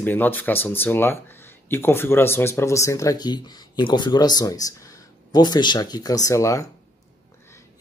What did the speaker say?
Notificação do celular e configurações para você entrar aqui em configurações. Vou fechar aqui, cancelar.